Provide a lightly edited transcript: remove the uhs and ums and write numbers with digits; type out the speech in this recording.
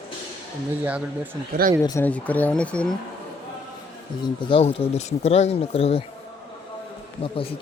તમે હજી આગળ દર્શન કરાવી, દર્શન હજી કર્યા નથી તમને. હજી જાઉં તો દર્શન કરાવી, નકર હવે બાપા.